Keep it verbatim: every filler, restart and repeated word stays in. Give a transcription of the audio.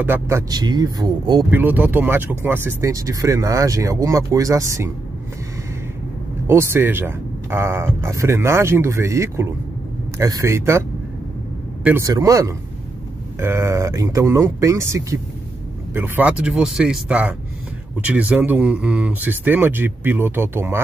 Adaptativo ou piloto automático com assistente de frenagem, alguma coisa assim. Ou seja, a, a frenagem do veículo é feita pelo ser humano. É, então não pense que pelo fato de você estar utilizando um, um sistema de piloto automático,